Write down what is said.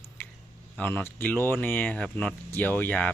เอาน็อตกิโลแน่ครับน็อตเกลียวหยาบ